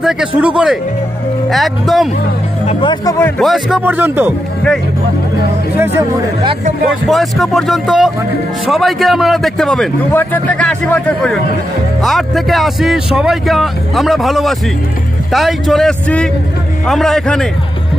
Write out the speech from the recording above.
থেকে শুরু করে একদম বয়স্ক পর্যন্ত, বয়স্ক পর্যন্ত সবাইকে আপনারা দেখতে পাবেন। 2 বছর থেকে 80 বছর পর্যন্ত, 8 থেকে 80 সবাইকে আমরা ভালোবাসি, তাই চলে এসেছি আমরা এখানে।